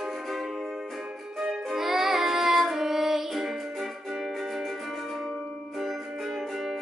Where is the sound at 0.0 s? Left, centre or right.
Centre.